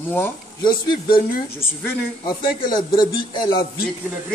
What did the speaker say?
Moi, je suis venu afin que les brebis aient la vie.